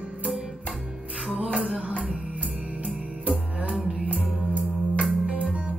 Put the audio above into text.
For the honey and you.